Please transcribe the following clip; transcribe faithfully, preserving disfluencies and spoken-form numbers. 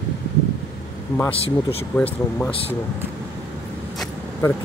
Massimo, te sequestrano, massimo. Perché?